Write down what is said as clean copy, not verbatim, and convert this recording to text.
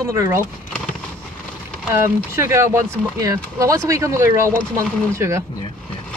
On the loo roll. Sugar once a yeah, well, once a week on the loo roll, once a month on the sugar. Yeah.